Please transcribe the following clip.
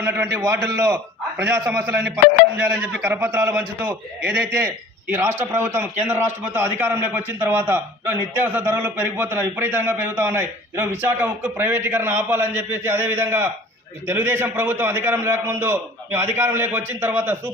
ఉన్నటువంటి వార్డుల్లో ప్రజా సమస్యలన్నీ పరిష్కారం చేయాలని చెప్పి కరపత్రాలు పంచుతూ, ఏదైతే ఈ రాష్ట్ర ప్రభుత్వం, కేంద్ర రాష్ట్ర ప్రభుత్వం అధికారంలోకి వచ్చిన తర్వాత ఈరోజు నిత్యావసర ధరలు పెరిగిపోతున్నాయి, విపరీతంగా పెరుగుతూ ఉన్నాయి. ఈరోజు విశాఖ ఉక్కు ప్రైవేటీకరణ ఆపాలని చెప్పేసి, అదేవిధంగా తెలుగుదేశం ప్రభుత్వం అధికారం లేకముందు, మేము అధికారం లేక వచ్చిన తర్వాత.